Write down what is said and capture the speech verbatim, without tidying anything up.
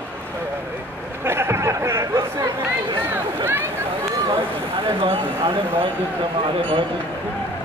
Alle Leute, alle Leute, alle Leute.